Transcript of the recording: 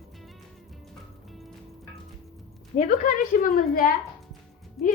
Ve bu karışımımızı bir